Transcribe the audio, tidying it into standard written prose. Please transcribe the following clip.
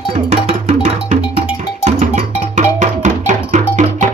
(no speech)